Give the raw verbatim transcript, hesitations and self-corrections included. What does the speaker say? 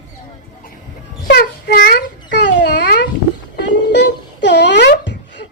Saffron color indicate.